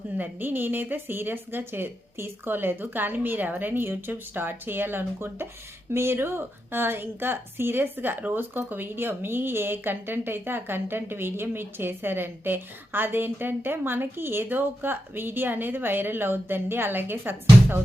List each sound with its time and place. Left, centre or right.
0.2 s a woman's voice: right